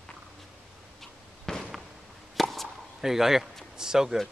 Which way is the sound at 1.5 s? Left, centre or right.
Centre.